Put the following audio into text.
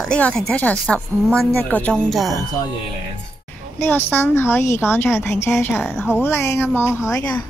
呢個停車場15蚊一個鐘咋。荒山野嶺。呢個新海怡廣場停車場好靚啊，望海㗎。